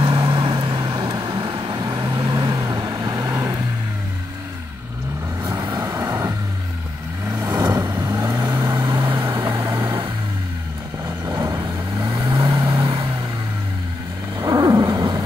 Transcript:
(no speech)